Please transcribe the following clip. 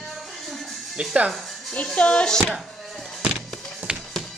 ¿Lista? Listo ya.